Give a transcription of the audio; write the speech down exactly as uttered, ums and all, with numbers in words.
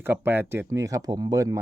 กับ แปดเจ็ด นี่ครับผมเบิ้ลมา